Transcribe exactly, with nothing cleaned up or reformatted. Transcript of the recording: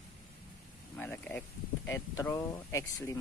Merek Etro X lima.